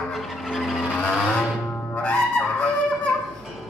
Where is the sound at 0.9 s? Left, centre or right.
Left.